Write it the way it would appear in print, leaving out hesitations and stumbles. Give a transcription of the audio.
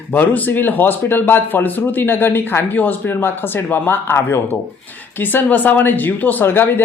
Bharuch civil hospital બાદ ફલશ્રુતિનગરની ખાનગી હોસ્પિટલમાં ખસેડવામાં આવ્યો હતો. કિશન વસાવાને જીવતો સળગાવી.